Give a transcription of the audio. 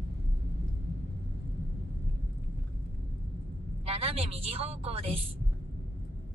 斜め右方向です。